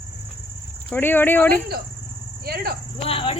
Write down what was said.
ಹೊಡಿ ಹೊಡಿ ಹೊಡಿ. 1, 2.